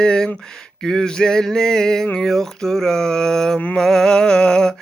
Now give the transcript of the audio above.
Güzelliğin yoktur ama.